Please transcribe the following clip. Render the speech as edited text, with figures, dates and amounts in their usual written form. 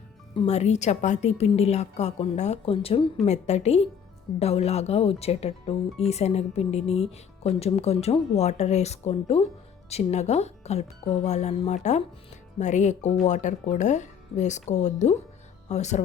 మరీ చపాతీ పిండిలా కాకుండా కొంచెం మెత్తటి డౌలాగా వచ్చేటట్టు ఈ శనగపిండిని కొంచెం కొంచెం వాటర్ వేసుకుంటూ చిన్నగా కలుపుకోవాలన్నమాట. మరీ ఎక్కువ వాటర్ కూడా వేసుకోవద్దు. అవసరం.